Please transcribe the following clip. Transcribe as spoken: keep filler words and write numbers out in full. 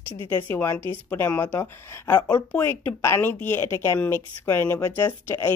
দিতেছি ওয়ান টিস্পুনের মতো, আর অল্প একটু পানি দিয়ে এটাকে আমি মিক্স করে নেব। জাস্ট।